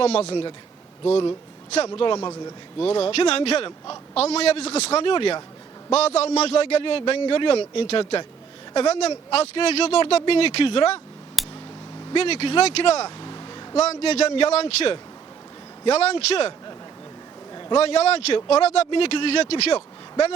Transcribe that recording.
Olamazdın dedi. Doğru. Sen burada olamazdın dedi. Doğru abi. Şimdi hemşerim, Almanya bizi kıskanıyor ya. Bazı Almancılar geliyor, ben görüyorum internette. Efendim asgari ücret orada 1200 lira. 1200 lira kira. Lan diyeceğim yalancı. Yalancı. Lan yalancı. Orada 1200 ücretli bir şey yok. Benim